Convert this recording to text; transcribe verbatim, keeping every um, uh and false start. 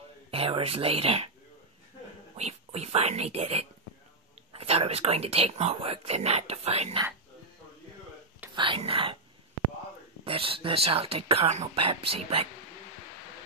Hours later, we we finally did it. I thought it was going to take more work than that to find the to find the the, the salted caramel Pepsi, but.